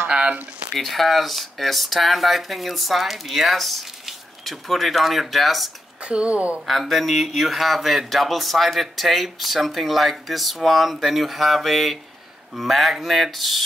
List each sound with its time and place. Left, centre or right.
0.1 s a sound: right
0.7 s speech: centre
6.0 s speech: right
6.7 s speech: centre